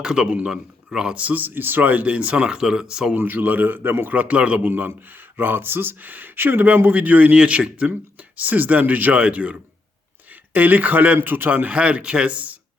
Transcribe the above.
Da bundan rahatsız. İsrail'de insan hakları savunucuları, demokratlar da bundan rahatsız. Şimdi ben bu videoyu niye çektim? Sizden rica ediyorum. Eli kalem tutan herkes.